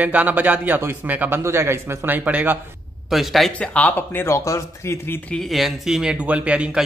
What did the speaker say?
गाना बजा दिया तो इसमें का बंद हो जाएगा, इसमें सुनाई पड़ेगा। तो इस टाइप से आप अपने रॉकर्स 333 ANC में डुअल पेयरिंग का